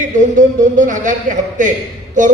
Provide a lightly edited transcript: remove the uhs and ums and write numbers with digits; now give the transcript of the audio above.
2-2, 2-2 हजारचे हप्ते.